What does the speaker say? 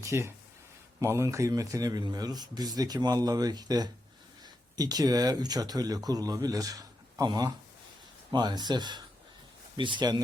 Malın kıymetini bilmiyoruz. Bizdeki malla belki de 2 veya 3 atölye kurulabilir ama maalesef biz kendi